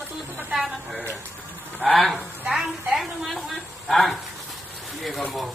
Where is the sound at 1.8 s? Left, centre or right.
Centre.